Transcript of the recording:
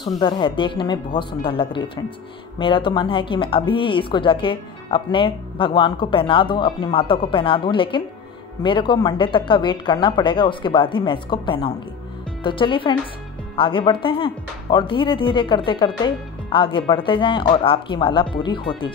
सुंदर है, देखने में बहुत सुंदर लग रही है फ्रेंड्स। मेरा तो मन है कि मैं अभी इसको जाके अपने भगवान को पहना दूं, अपनी माता को पहना दूं, लेकिन मेरे को मंडे तक का वेट करना पड़ेगा, उसके बाद ही मैं इसको पहनाऊंगी। तो चलिए फ्रेंड्स आगे बढ़ते हैं और धीरे धीरे करते करते आगे बढ़ते जाएं और आपकी माला पूरी होती जाए।